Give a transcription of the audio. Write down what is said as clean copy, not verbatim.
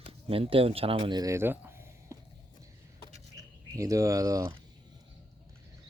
ಮೆಂತೆ ಒಂದು ಚೆನ್ನಾಗಿ ಬಂದಿದೆ ಇದು. ಇದು ಅದು.